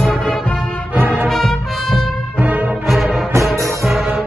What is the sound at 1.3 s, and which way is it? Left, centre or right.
Brass instrument, centre.